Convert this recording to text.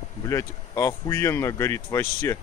Блять, охуенно горит вообще.